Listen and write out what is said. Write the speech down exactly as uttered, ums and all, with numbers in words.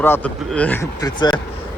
Брати прицеп.